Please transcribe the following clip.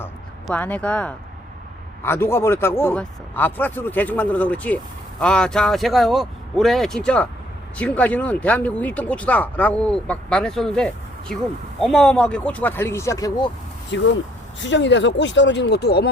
그 안에가 아, 녹아버렸다고? 녹았어. 아, 플라스틱으로 대충 만들어서 그렇지. 아, 자, 제가요, 올해 진짜 지금까지는 대한민국 1등 고추다 라고 막 말했었는데, 지금 어마어마하게 고추가 달리기 시작하고, 지금 수정이 돼서 꽃이 떨어지는 것도 어마.